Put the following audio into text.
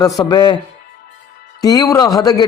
ಸಭೆ ತೀವ್ರ ಹದಗೆಟ್ಟ.